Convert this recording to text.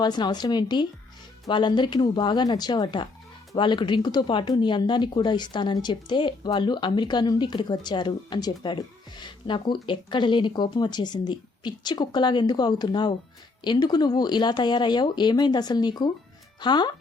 అవసరం ఏంటి? వాళ్ళందరికీ నువ్వు బాగా నచ్చావట. వాళ్ళకు డ్రింకుతో పాటు నీ అందాన్ని కూడా ఇస్తానని చెప్తే వాళ్ళు అమెరికా నుండి ఇక్కడికి వచ్చారు అని చెప్పాడు. నాకు ఎక్కడ లేని కోపం వచ్చేసింది. పిచ్చి కుక్కలాగా ఎందుకు ఆగుతున్నావు? ఎందుకు నువ్వు ఇలా తయారయ్యావు? ఏమైంది అసలు నీకు? హా?